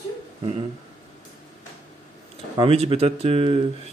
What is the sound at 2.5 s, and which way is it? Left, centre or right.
Speech, right.